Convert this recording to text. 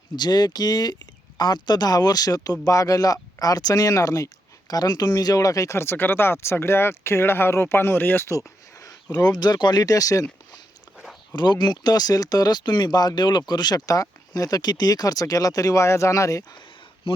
जे की 8 ते 10 वर्ष तो बागाला अडचण येणार नाही. कारण तुम्ही जेवढा काही खर्च करत आहात, सगळ्या खेळ हा रोपांवरही असतो. रोप जर क्वालिटी असेल, रोगमुक्त असेल तरच तुम्ही बाग डेव्हलप करू शकता, नाही तर कितीही खर्च केला तरी वाया जाणार आहे.